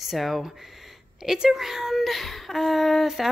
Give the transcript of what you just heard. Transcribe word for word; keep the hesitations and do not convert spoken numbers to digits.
So it's around a